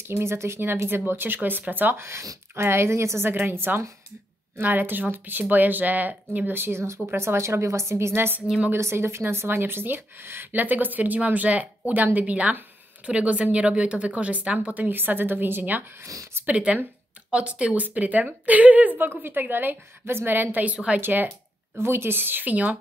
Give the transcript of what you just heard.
Za to ich nienawidzę, bo ciężko jest z pracą. Jedynie co za granicą. No ale też wątpię się boję, że nie będę chcieli ze mną współpracować. Robię własny biznes, nie mogę dostać dofinansowania przez nich. Dlatego stwierdziłam, że udam debila, którego ze mnie robią i to wykorzystam. Potem ich wsadzę do więzienia sprytem, od tyłu sprytem, z boków i tak dalej. Wezmę rentę i słuchajcie, wójt jest świnią.